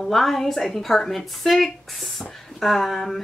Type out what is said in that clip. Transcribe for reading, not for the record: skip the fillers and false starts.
Lies, I think Apartment 6.